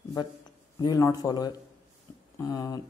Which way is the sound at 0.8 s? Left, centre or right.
Centre.